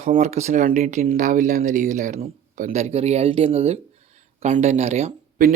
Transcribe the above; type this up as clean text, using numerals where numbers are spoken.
മാർക്കസിന്റെ continuity ഉണ്ടാവില്ല എന്ന രീതിയിലായിരുന്നു. അപ്പോൾ എന്തായിരിക്കും റിയാലിറ്റി എന്നത് കണ്ടു തന്നെ അറിയാം. പിന്നെ.